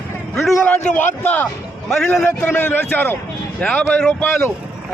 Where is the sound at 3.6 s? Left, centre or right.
Centre.